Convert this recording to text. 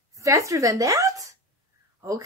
Faster than that?